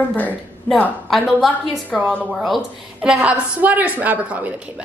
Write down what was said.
Bird. No, I'm the luckiest girl in the world, and I have sweaters from Abercrombie that came